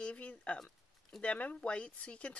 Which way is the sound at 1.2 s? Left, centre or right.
Left.